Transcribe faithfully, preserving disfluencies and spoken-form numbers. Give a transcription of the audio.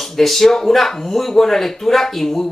Deseo una muy buena lectura y muy